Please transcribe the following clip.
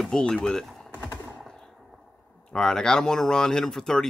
Bully with it. All right, I got him on a run, hit him for 30.